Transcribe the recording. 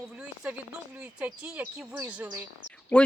Відновлюються ті, які вижили. Ось.